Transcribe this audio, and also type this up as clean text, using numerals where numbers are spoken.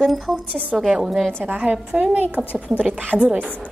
파우치 속에 오늘 제가 할 풀 메이크업 제품들이 다 들어있습니다.